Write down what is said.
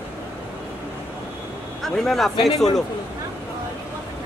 वही मैम, आपका एक सोलो।